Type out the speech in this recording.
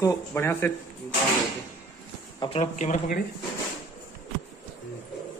तो बढ़िया से आप थोड़ा कैमरा पकड़िए।